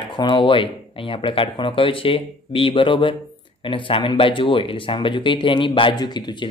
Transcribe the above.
કાટખૂણો હોય, અહીંયા આપણે કાટખૂણો કયો છે? બી, બરોબર. અને સામેની બાજુ હોય એટલે સામે બાજુ કઈ થઈ? એની બાજુ કીધું છે.